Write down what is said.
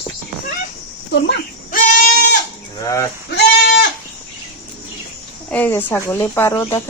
তোর মা। এই যে ছাগল, এপারও দেখা।